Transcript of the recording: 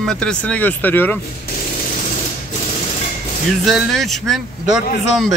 Metresini gösteriyorum. 153.415.